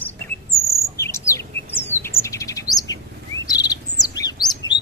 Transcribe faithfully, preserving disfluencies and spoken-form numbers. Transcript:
(no speech)